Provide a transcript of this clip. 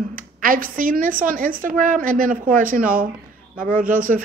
I've seen this on Instagram, and then of course, you know, my bro Joseph.